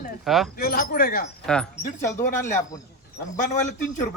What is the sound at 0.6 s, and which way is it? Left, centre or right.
Speech, left.